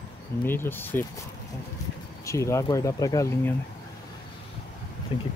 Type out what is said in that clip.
Milho seco. Tirar, guardar pra galinha, né? Tem que